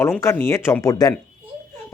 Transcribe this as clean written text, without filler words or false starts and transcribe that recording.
অলংকার নিয়ে চম্পট দেন।